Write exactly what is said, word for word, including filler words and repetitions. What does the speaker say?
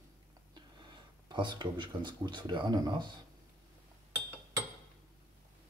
Passt, glaube ich, ganz gut zu der Ananas.